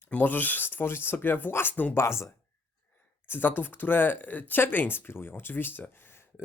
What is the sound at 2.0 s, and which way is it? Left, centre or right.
Speech, left.